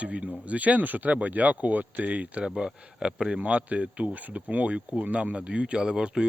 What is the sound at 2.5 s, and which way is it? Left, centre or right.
Speech, centre.